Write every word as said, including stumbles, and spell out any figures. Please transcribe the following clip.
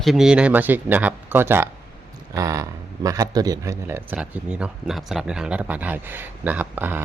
คลิปนี้นะสมาชิกนะครับก็จะ มาคัดตัวเด่นให้นั่นแหละสำหรับคลิปนี้เนาะนะครับสำหรับในทางรัฐบาลไทยนะครับ